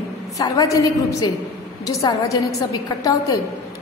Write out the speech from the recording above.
सार्वजनिक रूप से जो सार्वजनिक सब इकट्ठा होते।